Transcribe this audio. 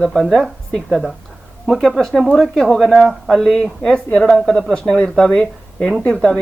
ಅಂದ್ರೆ ಸಿಗ್ತದ. ಮುಖ್ಯ ಪ್ರಶ್ನೆ 3ಕ್ಕೆ ಹೋಗೋಣ. ಅಲ್ಲಿ 2 ಅಂಕದ ಪ್ರಶ್ನೆಗಳಿರ್ತವೆ, 8 ಇರ್ತವೆ.